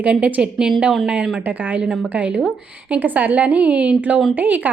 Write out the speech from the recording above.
ఎందుకంటే చెట్టు నిండా ఉన్నాయన్నమాట కాయలు, నిమ్మకాయలు. ఇంకా సర్లే అని ఇంట్లో ఉంటే ఈ